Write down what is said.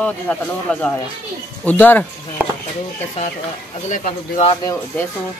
तनूर लगा है उधर। हाँ, तनूर के साथ अगले पास दीवार देसू।